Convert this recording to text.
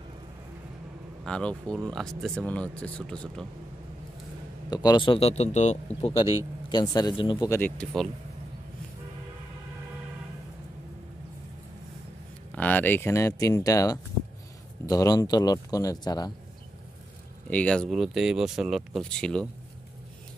আরও ফুল আসতেছে মনে হচ্ছে ছোট ছোট। তো করসল তো অত্যন্ত উপকারী, ক্যান্সারের জন্য উপকারী একটি ফল। আর এইখানে তিনটা ধরন্ত লটকনের চারা, এই গাছগুলোতে এই বছর লটকন ছিল।